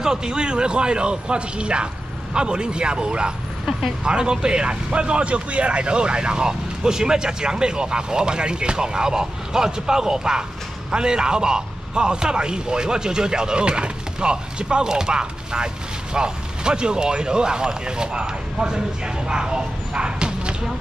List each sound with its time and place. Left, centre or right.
0.0 s a man's voice: centre